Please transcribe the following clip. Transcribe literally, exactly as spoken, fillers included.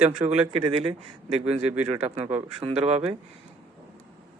অংশগুলো কেটে দিলে দেখবেন যে ভিডিওটা আপনার সুন্দরভাবে।